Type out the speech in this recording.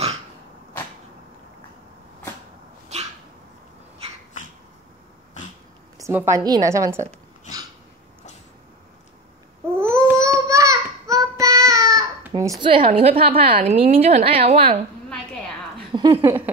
什么反应啊，夏凡成？爸爸。你最好你会怕怕，你明明就很爱阿旺。卖给啊。